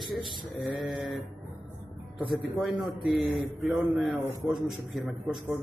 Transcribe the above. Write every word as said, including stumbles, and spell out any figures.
Ε, το θετικό είναι ότι πλέον ο κόσμος, ο επιχειρηματικός κόσμος,